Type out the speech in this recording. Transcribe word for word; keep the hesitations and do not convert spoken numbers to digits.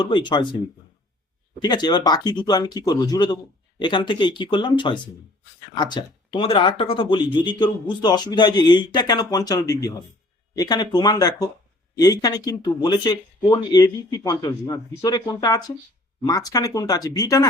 করবো? এই ছয় সেমি করবো, ঠিক আছে? এবার বাকি দুটো আমি কি করবো? জুড়ে দেবো। এখান থেকে এই কি করলাম? ছয় সেমি। আচ্ছা, তোমাদের আর একটা কথা বলি, যদি কেউ বুঝতে অসুবিধা হয় যে এইটা কেন পঞ্চান্ন ডিগ্রি হবে, এখানে প্রমাণ দেখো। এইখানে কিন্তু বলেছে কোণ এবিসি পঞ্চান্ন ডিগ্রি, মানে ভিতরে কোনটা আছে, মাঝখানে কোনটা আছে, বিটা না।